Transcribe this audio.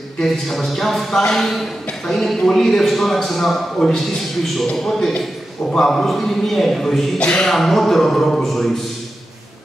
Τέτοιες καταστάσεις. Και αν φτάνει, θα είναι πολύ ρευστό να ξαναολισθήσει πίσω. Οπότε ο Παύλος δίνει μία εκδοχή για ένα ανώτερο τρόπο ζωής.